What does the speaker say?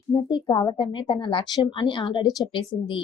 నటి కావటమే తన లక్ష్యం అని ఆల్రెడీ చెప్పేసింది.